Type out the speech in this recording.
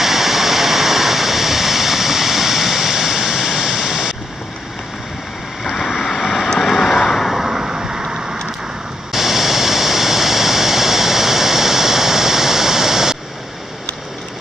(no speech)